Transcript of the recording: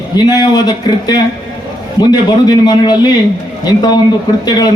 ಹೀನಾಯವಾದ ಕೃತ್ಯ. ಮುಂದೆ ಬರುವ ದಿನಮಾನಗಳಲ್ಲಿ ಇಂಥ ಒಂದು ಕೃತ್ಯಗಳನ್ನು.